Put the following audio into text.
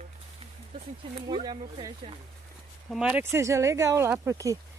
Tô sentindo molhar meu pé já. Tomara que seja legal lá, porque